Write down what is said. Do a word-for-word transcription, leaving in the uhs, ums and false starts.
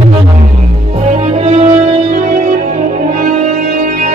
(no speech)